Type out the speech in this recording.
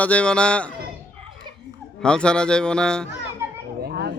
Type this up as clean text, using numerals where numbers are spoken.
যাইব না, হাল ছাড়া যাইব না।